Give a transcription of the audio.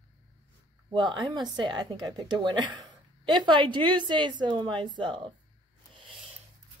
Well, I must say, I think I picked a winner. If I do say so myself.